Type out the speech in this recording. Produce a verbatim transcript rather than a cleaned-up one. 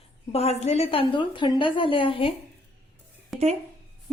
भाजलेले तांदूळ थंड झाले आहे. इथे.